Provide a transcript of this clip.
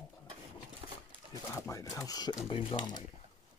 Yeah, but mate, look how sick them beams are, mate.